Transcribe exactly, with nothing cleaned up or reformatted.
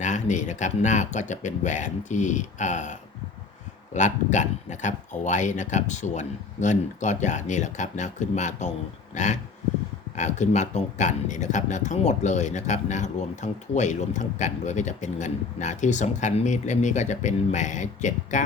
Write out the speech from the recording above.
นะนี่นะครับหน้าก็จะเป็นแหวนที่ รัดกันนะครับเอาไว้นะครับส่วนเงินก็จะนี่แหละครับนะขึ้นมาตรงนะ ขึ้นมาตรงกันนี่นะครับนะทั้งหมดเลยนะครับนะรวมทั้งถ้วยรวมทั้งกันด้วยก็จะเป็นเงินนะที่สำคัญมีดเล่มนี้ก็จะเป็นแหมเจ็ดเก้า